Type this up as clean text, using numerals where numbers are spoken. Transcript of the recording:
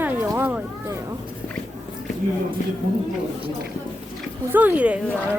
영화가 있대요. 보석이래요.